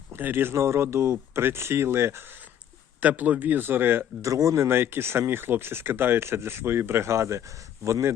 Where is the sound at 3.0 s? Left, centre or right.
Centre.